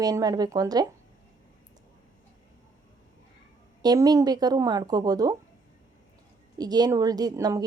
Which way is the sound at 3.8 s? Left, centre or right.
Centre.